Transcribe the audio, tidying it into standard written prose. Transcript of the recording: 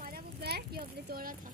हमारा वो बैट जो हमने तोड़ा था।